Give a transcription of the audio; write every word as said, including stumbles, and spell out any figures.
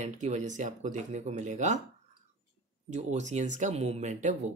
की वजह से आपको देखने को मिलेगा जो ओशियंस का मूवमेंट है वो।